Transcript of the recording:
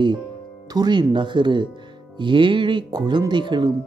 துரின் நகர ஏழை குழந்தைகளும்.